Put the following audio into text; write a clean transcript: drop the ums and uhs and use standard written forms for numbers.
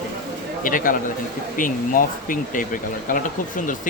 এটা কালারটা দেখেন, একটু পিঙ্ক, মফ পিঙ্ক টাইপের কালার। কালারটা খুব সুন্দর।